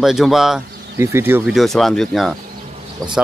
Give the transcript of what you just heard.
Sampai jumpa di video-video selanjutnya.